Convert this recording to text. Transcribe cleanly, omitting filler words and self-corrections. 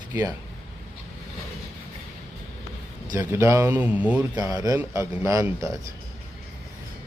ક્યાં? ઝઘડાઓનું મૂળ કારણ અજ્ઞાનતા છે.